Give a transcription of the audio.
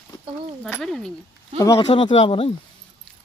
ଧରିପାରିବନି କି? ତମ ଗଛ ନଥିବ ଆମ୍ବ ନାଇଁ?